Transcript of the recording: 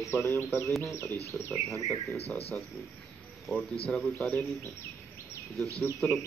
प्राणायाम कर रहे हैं और ईश्वर का ध्यान करते हैं साथ साथ में, और तीसरा कोई कार्य नहीं है। तो जब संयुक्त।